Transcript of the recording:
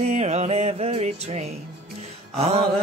On every train. All